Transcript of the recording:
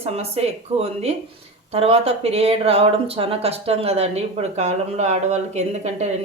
సమస్య ఎక్కువ ఉంది. తర్వాత పీరియడ్ రావడం చాలా కష్టం కదండి ఇప్పుడు కాలంలో ఆడవాళ్ళకి. ఎందుకంటే.